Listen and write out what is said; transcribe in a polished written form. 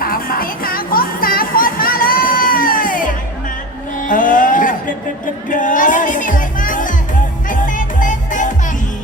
สีขาวครบสามคนมาเลย เออ อันนี้ไม่มีอะไรมากเลย ให้เต้นเต้นเต้นไป